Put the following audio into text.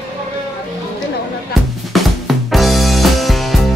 (no speech)